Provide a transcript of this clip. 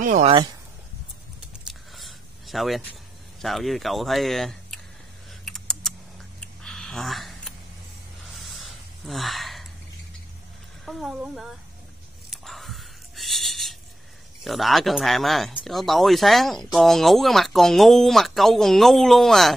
Ngoài sao em? Sao với cậu thấy Có ngon luôn bạn ơi. Cho đã cơn thèm á, cho tôi sáng còn ngủ cái mặt còn ngu, mặt câu còn ngu luôn à.